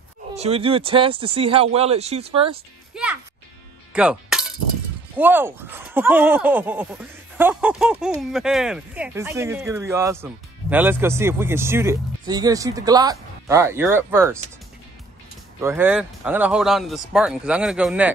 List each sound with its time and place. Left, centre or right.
0.4 s speech: centre
2.9 s music: centre
5.1 s speech: centre
15.6 s speech: centre